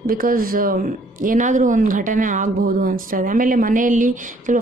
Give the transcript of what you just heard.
Because ಏನಾದರೂ ಒಂದು ಘಟನೆ ಆಗಬಹುದು ಅನಿಸ್ತಾ ಇದೆ. ಆಮೇಲೆ ಮನೆಯಲ್ಲಿ ಸ್ವಲ್ಪ.